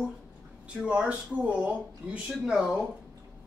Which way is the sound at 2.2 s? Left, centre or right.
Centre.